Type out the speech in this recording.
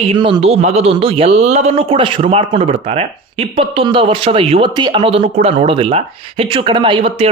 ಇನ್ನೊಂದು ಮಗದೊಂದು ಎಲ್ಲವನ್ನೂ ಕೂಡ ಶುರು ಮಾಡ್ಕೊಂಡು ಬಿಡ್ತಾರೆ. 21 ವರ್ಷದ ಯುವತಿ ಅನ್ನೋದನ್ನು ಕೂಡ ನೋಡೋದಿಲ್ಲ. ಹೆಚ್ಚು ಕಡಿಮೆ 57.